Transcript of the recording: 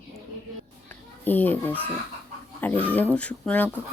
এই হয়ে গেছে। আর এই দেখুন শুকনো লঙ্কা।